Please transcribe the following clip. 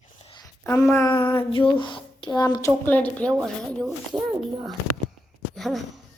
આમાં જો કે આમ ચોકલેટ ફ્લેવર છે. જો, ક્યાં ગયો? હા.